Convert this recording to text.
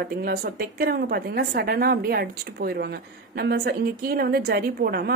பார்த்தீங்களா? ஸோ தைக்கிறவங்க பார்த்தீங்கன்னா சடனாக அப்படியே அடிச்சுட்டு போயிடுவாங்க. நம்ம இங்கே கீழே வந்து ஜரி போடாமல்.